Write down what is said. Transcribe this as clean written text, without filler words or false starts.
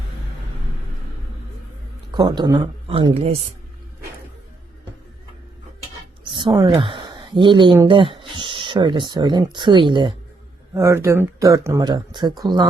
Kordonu Angles. Sonra yeleğimde şöyle söyleyeyim, tığ ile ördüm. 4 numara tığ kullandım.